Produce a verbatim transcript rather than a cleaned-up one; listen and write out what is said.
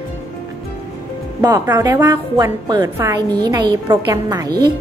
บอกเราได้ว่าควรเปิดไฟล์นี้ในโปรแกรมไหน